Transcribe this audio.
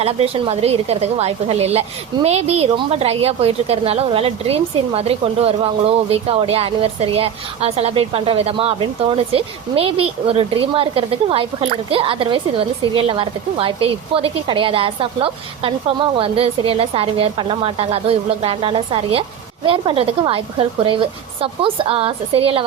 Celebration மாதிரி இருக்கிறதுக்கு வாய்ப்புகள் இல்லை. மேபி ரொம்ப ட்ரையாக போயிட்டு இருக்கிறதுனால ஒரு வேளை ட்ரீம் சீன் மாதிரி கொண்டு வருவாங்களோ வீக்காவுடைய ஆனிவர்சரியை செலிப்ரேட் பண்ணுற விதமாக அப்படின்னு தோணுச்சு. மேபி ஒரு ட்ரீமாக இருக்கிறதுக்கு வாய்ப்புகள் இருக்குது. அதர்வைஸ் இது வந்து சீரியலில் வரதுக்கு வாய்ப்பே இப்போதைக்கு கிடையாது. As of now கன்ஃபார்மாக அவங்க வந்து சீரியலில் சாரி வேர் பண்ண மாட்டாங்க. அதுவும் இவ்வளோ கிராண்டான சாரியை வேர் பண்ணுறதுக்கு வாய்ப்புகள் குறைவு. சப்போஸ் சீரியலில்.